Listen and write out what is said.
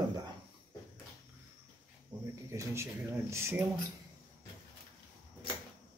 Andar. Vamos ver o que a gente vê lá de cima.